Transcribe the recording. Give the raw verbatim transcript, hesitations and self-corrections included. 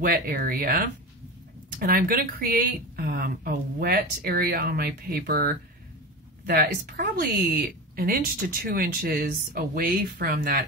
Wet area. And I'm gonna create um, a wet area on my paper that is probably an inch to two inches away from that.